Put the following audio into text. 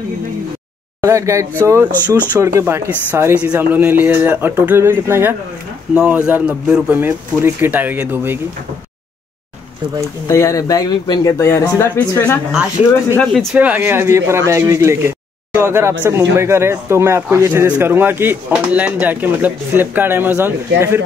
Right guys, सो shoes छोड़ के बाकी सारी चीज़ें हम लोग ने लिए और टोटल बिल कितना गया? 9090 रुपये में पूरी किट आ गई है दुबई की। तैयार है, बैग भी पहन के तैयार है, सीधा पिच पे ना, दुबई सीधा पिच पे भागेगा अभी ये पूरा बैग वीक लेके। तो अगर आप सब मुंबई का रहे तो मैं आपको ये सजेस्ट करूँगा कि ऑनलाइन जाके मतलब फ्लिपकार्ट, अमेजोन या फिर।